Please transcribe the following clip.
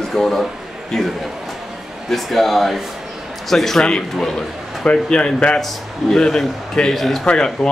Going on. He's a vampire. This guy It's like is a cave dweller. But yeah, and bats live in caves, and he's probably got guano.